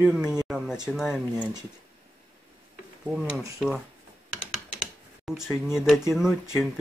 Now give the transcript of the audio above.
Берем минерам, начинаем нянчить. Помним, что лучше не дотянуть, чем